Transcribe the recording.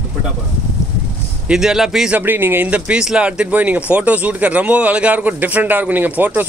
துப்பட்டா பாருங்க. இது எல்லாம் பீஸ் அப்படி நீங்கள் இந்த பீஸ்லாம் எடுத்துகிட்டு போய் நீங்கள் ஃபோட்டோ ஷூட்டுக்கு ரொம்ப அழகாக இருக்கும், டிஃப்ரெண்ட்டாக இருக்கும். நீங்கள் ஃபோட்டோ.